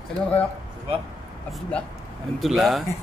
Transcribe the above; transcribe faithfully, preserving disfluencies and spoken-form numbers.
Salut Andrea. Ça va? Abdullah. Abdullah.